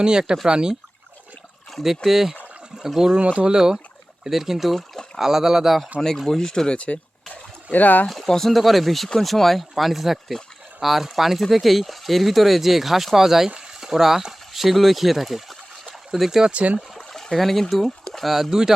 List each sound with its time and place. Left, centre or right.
0.0 s speech: centre
2.0 s speech: centre
3.2 s speech: right
3.5 s speech: centre
6.0 s speech: centre
6.5 s speech: centre
6.7 s speech: left
7.7 s speech: left
8.0 s speech: centre
17.1 s speech: centre
18.0 s a sound: centre
18.5 s speech: centre